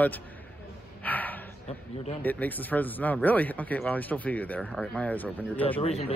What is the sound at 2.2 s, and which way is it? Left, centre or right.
Speech, centre.